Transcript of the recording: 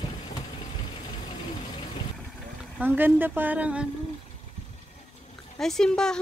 Ang ganda parang ano. Ay, simbahan.